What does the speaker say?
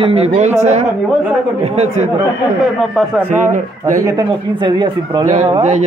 En mi bolsa. Mi bolsa, no te preocupes, no pasa nada. Así que tengo 15 días sin problema, ¿va?